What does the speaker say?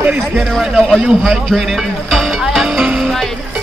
Everybody's getting right now. Are you hydrated? I actually tried.